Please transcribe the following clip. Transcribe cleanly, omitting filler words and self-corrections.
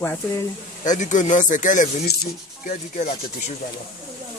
Elle dit que non, c'est qu'elle est venue ici, qu'elle dit qu'elle a quelque chose là-bas.